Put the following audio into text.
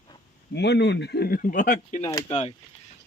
म्हणून बाकी नाही काय.